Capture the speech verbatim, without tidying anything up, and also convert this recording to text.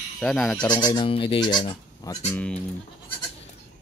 Sana nagkaroon kayo ng ideya, no? At mm,